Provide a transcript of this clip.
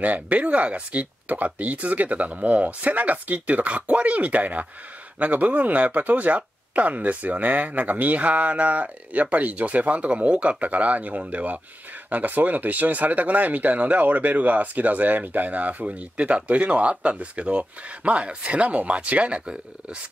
ね、ベルガーが好きとかって言い続けてたのも、セナが好きっていうとかっこ悪いみたいな、なんか部分がやっぱり当時あったんですよね。なんかミーハーな、やっぱり女性ファンとかも多かったから、日本では。なんかそういうのと一緒にされたくないみたいなのでは、俺ベルガー好きだぜ、みたいな風に言ってたというのはあったんですけど、まあ、セナも間違いなく好